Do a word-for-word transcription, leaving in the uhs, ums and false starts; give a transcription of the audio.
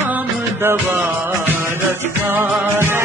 दवा रखा।